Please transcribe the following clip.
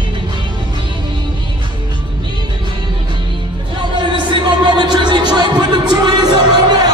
Y'all ready to see my brother Drizzy Drake? Put them two hands up right now.